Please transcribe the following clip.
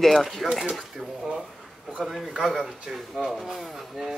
だよ。気が強くてもう他の意味ガーガー言っちゃうよ。ね。